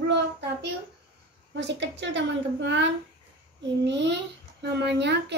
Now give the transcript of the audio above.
Blok, tapi masih kecil teman-teman. Ini namanya.